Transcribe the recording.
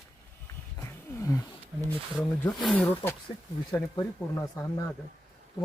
आणि मित्रांनो, जो की न्यूरोटॉक्सिक विषाने परिपूर्ण असा हा नाग आहे.